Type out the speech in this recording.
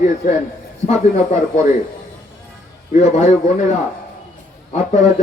দিয়েছেন স্বাধীনতার পরে। প্রিয় ভাই বোনেরা, আপনারা।